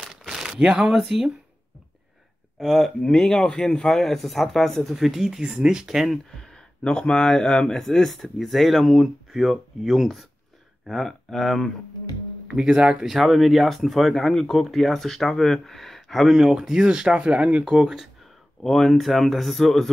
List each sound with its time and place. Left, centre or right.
0.3 s a sound: centre
0.7 s speech: centre
2.6 s speech: centre
3.0 s speech: centre
4.9 s speech: centre
6.3 s speech: centre
10.9 s speech: centre
12.4 s speech: centre
13.0 s speech: centre
18.6 s speech: centre